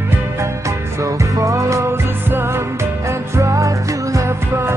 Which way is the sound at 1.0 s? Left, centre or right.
Right.